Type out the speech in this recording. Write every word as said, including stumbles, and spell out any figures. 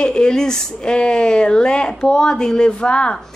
Eles é, le- podem levar.